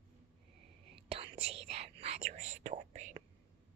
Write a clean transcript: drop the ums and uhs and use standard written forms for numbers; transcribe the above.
Don't say that, Matt, you're stupid.